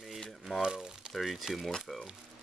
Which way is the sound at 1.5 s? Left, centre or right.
Centre.